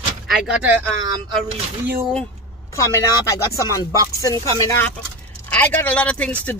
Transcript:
I got a review coming up. I got some unboxing coming up. I got a lot of things to